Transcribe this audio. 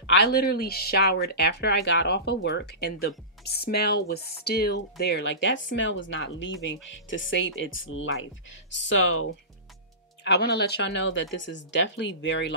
I literally showered after I got off of work and the smell was still there. Like, that smell was not leaving to save its life. So I want to let y'all know that this is definitely very